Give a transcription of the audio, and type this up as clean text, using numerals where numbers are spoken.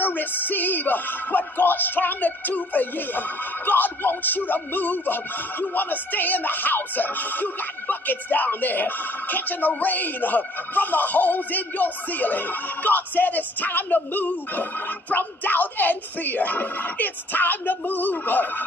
Receive what God's trying to do for you. God wants you to move. You want to stay in the house. You got buckets down there catching the rain from the holes in your ceiling. God said it's time to move from doubt and fear. It's time to move.